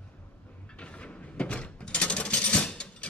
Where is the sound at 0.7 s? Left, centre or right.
Left.